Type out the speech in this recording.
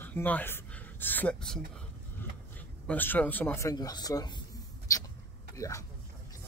Knife slipped and went straight onto my finger, so yeah.